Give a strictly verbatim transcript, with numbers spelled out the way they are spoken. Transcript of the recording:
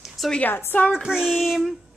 So we got sour cream.